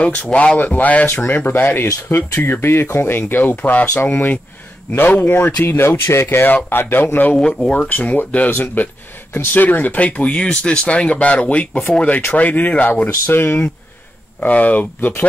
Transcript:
Folks, while it lasts, remember that is hooked to your vehicle and go price only. No warranty, no checkout. I don't know what works and what doesn't, but considering the people used this thing about a week before they traded it, I would assume the